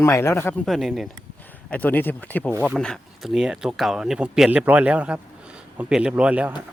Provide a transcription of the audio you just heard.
ใหม่แล้วนะครับเพื่อนๆนี่ ไอตัวนี้ที่ผมว่ามันหักตัวนี้ตัวเก่านี่ผมเปลี่ยนเรียบร้อยแล้วนะครับ ผมเปลี่ยนเรียบร้อยแล้วฮะ